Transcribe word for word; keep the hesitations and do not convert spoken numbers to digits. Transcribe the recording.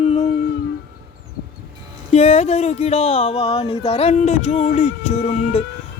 ഏതൊരു കിടാവാണി തരണ്ടു ചൂളിച്ചുരുണ്ട്.